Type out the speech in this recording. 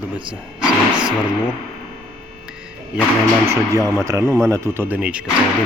Знадобиться сверло якнайменшого діаметра. Ну, у мене тут одиничка, це.